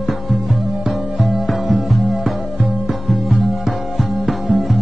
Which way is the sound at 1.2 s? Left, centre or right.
Centre.